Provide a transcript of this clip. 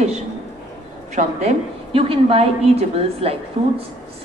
From them, you can buy eatables like fruits,